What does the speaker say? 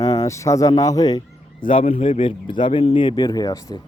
সাজা না হয়ে জামিন নিয়ে বের হয়ে আসছে।